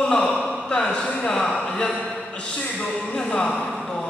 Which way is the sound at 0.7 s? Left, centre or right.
Centre.